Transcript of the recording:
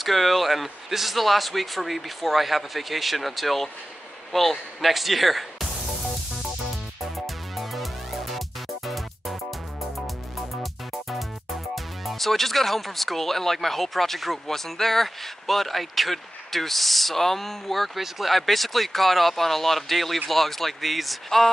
School, and this is the last week for me before I have a vacation until, well, next year. So I just got home from school and like my whole project group wasn't there, but I could do some work basically. I basically caught up on a lot of daily vlogs like these.